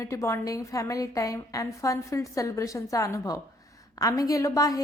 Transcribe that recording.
Bonding, family time and fun filled सेलिब्रेशनचा अनुभव. आम्ही गेलो बाहेर.